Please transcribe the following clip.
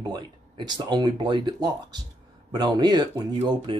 Blade. It's the only blade that locks. But on it, when you open it